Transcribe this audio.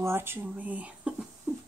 Watching me.